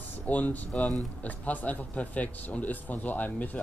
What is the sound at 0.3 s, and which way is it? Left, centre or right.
Speech, left.